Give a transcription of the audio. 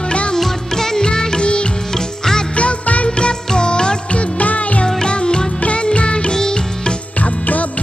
एवढं मोठं नाही, आजोबांचं पोट सुद्धा एवढं मोठं नाही.